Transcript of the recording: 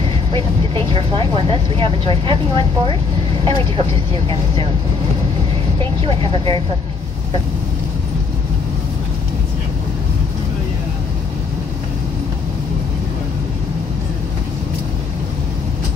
We'd like to thank you for flying with us. We have enjoyed having you on board, and we do hope to see you again soon. Thank you and have a very pleasant evening.